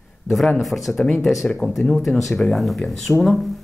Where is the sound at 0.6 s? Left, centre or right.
Centre.